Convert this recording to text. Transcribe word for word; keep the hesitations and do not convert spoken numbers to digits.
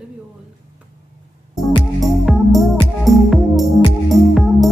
Love you all.